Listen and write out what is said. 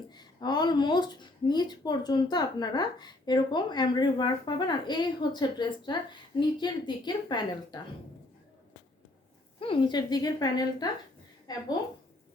Almost নিচ পর্যন্ত আপনারা এরকম এমব্রয়ডারি ওয়ার্ক পাবেন। আর এই হচ্ছে ড্রেসটার নিচের দিকের প্যানেলটা, নিচের দিকের প্যানেলটা এবং